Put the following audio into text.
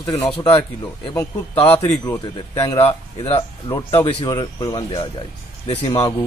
থেকে 900 টাকা কিলো এবং খুব তাড়াতাড়ি গ্রোথ এদের। ট্যাংরা, এদের লোডটাও বেশি পরিমাণ দেওয়া যায়। দেশি মাগুর।